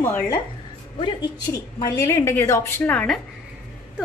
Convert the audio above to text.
മുകളിൽ ഒരു ഇച്ചിരി മല്ലിയില ഉണ്ടെങ്കിൽ ഇത് ഓപ്ഷണലാണ്.